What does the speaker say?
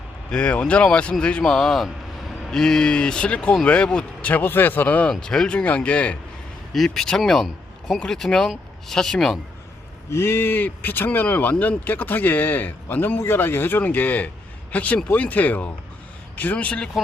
예, 언제나 말씀드리지만 이 실리콘 외부 재보수에서는 제일 중요한 게 이 피착면, 콘크리트면, 샤시면, 이 피착면을 완전 깨끗하게 완전 무결하게 해주는 게 핵심 포인트예요. 기존 실리콘.